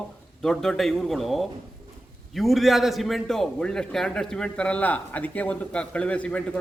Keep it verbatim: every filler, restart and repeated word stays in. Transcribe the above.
ದೊಡ್ಡ ದೊಡ್ಡ ಇವ್ರುಗಳು ಇವ್ರದ್ದೇ ಆದ ಸಿಮೆಂಟು, ಒಳ್ಳೆ ಸ್ಟ್ಯಾಂಡರ್ಡ್ ಸಿಮೆಂಟ್ ತರಲ್ಲ. ಅದಕ್ಕೆ ಒಂದು ಕ- ಕಳವೆ ಸಿಮೆಂಟ್ಗಳು.